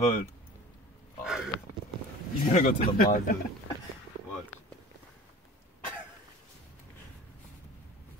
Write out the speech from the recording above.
Hood. Oh, he's gonna go to the Mazda. Watch.